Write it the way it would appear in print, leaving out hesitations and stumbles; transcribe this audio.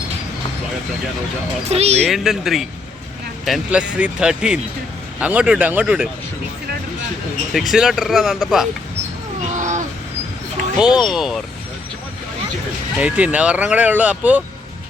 വീണ്ടും 3. 10 + 3 13. അങ്ങോട്ട് വിട്, അങ്ങോട്ട് വിട്. സിക്സിലോട്ടിടാ നന്ദപ്പ. 4. 18. ഒരെണ്ണം കൂടെ ഉള്ളു അപ്പു.